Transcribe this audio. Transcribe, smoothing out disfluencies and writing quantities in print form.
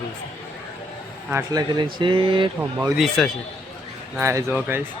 આટલાથી લઈને શેઠ હોમાવ દિશા છે. ના, એ જો ગાઈસ.